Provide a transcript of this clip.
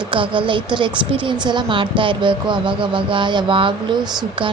ಕ್ಕಾಗಲ್ಲ. ಈ ಥರ ಎಕ್ಸ್ಪೀರಿಯನ್ಸ್ ಎಲ್ಲ ಮಾಡ್ತಾ ಇರಬೇಕು ಅವಾಗವಾಗ. ಯಾವಾಗಲೂ ಸುಖ.